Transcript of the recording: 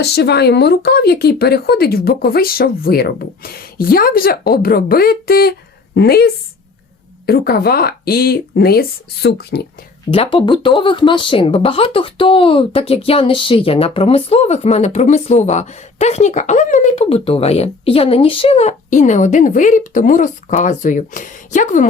Зашиваємо рукав, який переходить в боковий шов виробу. Як же обробити низ рукава і низ сукні? Для побутових машин, бо багато хто, так як я, не шиє на промислових, в мене промислова техніка, але в мене й побутова є. Я на ній шила і не один виріб, тому розказую. Як ви